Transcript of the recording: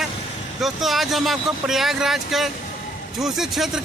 दोस्तों, आज हम आपको प्रयागराज के झूसी क्षेत्र।